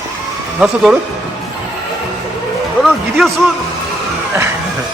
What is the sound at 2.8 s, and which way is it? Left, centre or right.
Music, centre.